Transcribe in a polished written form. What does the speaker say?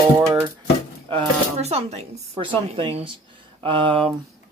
For some things. For some things.